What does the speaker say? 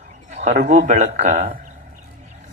ಹೊರಗೂ ಬೆಳಕ.